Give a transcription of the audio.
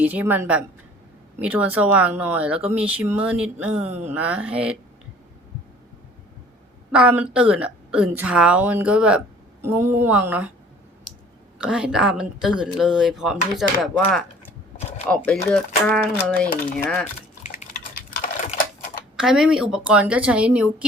ที่มันแบบ มีโทนสว่างหน่อย แล้วก็มีshimmer นิดนึงนะ ให้ ตามันตื่นอะตื่นเช้ามันก็แบบง่วงๆเนาะ ก็ให้ตามันตื่นเลย พร้อมที่จะแบบว่า ออกไปเลือกตั้งอะไรอย่างเงี้ย ใครไม่มีอุปกรณ์ก็ใช้นิ้ว